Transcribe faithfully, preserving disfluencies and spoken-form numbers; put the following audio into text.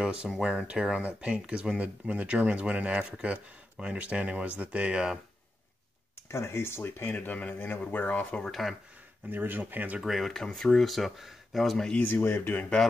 Some wear and tear on that paint, because when the when the Germans went in Africa, my understanding was that they uh, kind of hastily painted them, and it, and it would wear off over time, and the original Panzer Gray would come through. So that was my easy way of doing battle.